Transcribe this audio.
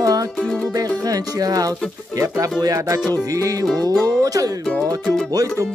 Toque o berrante alto, que é pra boiada te ouvir. Ô, tchê, que o boi teu.